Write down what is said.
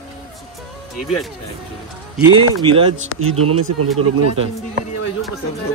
ये भी अच्छा है एक्चुअली। ये विराज, ये दोनों में से कौन सा तो लोग ने उठा? जो पसंद।